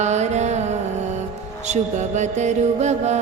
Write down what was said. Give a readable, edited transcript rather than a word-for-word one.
ಶುಭವ ತರುವ.